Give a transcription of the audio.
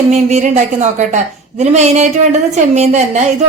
ചെമ്മീൻ പീര ഉണ്ടാക്കി നോക്കട്ടെ. ഇതിന് മെയിനായിട്ട് വേണ്ടത് ചെമ്മീൻ തന്നെ. ഇത്.